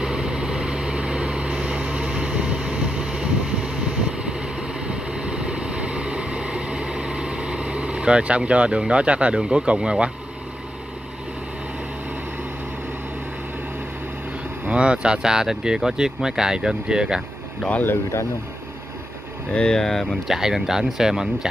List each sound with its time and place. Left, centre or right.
0.0 s vehicle: centre
14.7 s speech: right
19.5 s speech: centre
19.8 s speech: centre
20.2 s speech: centre